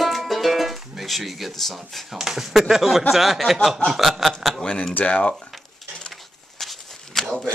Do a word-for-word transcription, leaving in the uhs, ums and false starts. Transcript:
Make sure you get this on film. Which I am. When in doubt.